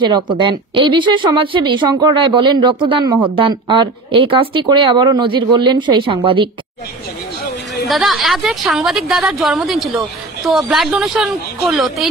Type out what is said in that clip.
রক্ত দেন। এই বিষয়ে সমাজসেবী শঙ্কর রায় বলেন, রক্তদান মহৎদান, আর এই কাজটি করে আবারও নজির গড়লেন সেই সাংবাদিক। দাদা, আজ এক সাংবাদিক দাদার জন্মদিন ছিল, তো ব্লাড ডোনেশন করলো, তো এই